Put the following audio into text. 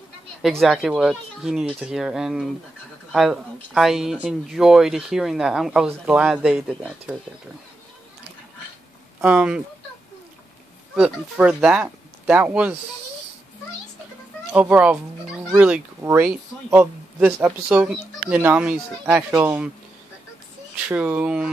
Exactly what he needed to hear, and I enjoyed hearing that. I was glad they did that to her character. But for that was overall really great of this episode. Ninami's actual true